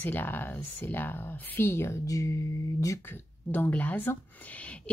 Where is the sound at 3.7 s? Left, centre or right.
Left.